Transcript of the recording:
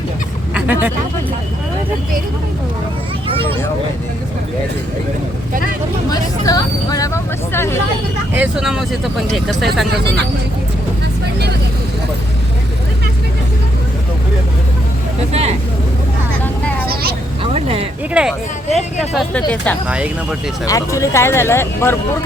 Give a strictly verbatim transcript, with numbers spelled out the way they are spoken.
मस्त वडापाव मस्त आहे. ए सोना मावशीचं पण घे, कसं आहे सांगा सोना. कसं आहे? आवडलंय. इकडे टेस्ट कसं असतं ते सांग. नाही, एक नंबर टेस्ट आहे. ॲक्च्युली काय झालं, भरपूर.